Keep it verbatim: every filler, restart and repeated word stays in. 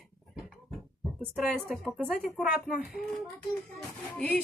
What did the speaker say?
Постараюсь так показать аккуратно. И